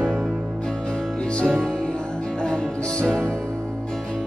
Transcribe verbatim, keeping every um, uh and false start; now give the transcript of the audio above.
이제야 알겠어.